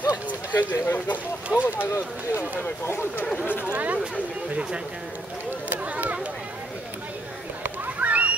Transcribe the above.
跟住佢嗰個泰國人唔知係咪講。佢哋齋。